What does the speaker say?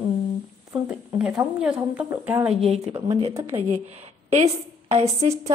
Phương tiện hệ thống giao thông tốc độ cao là gì? Thì bạn Minh giải thích là gì? It's a system.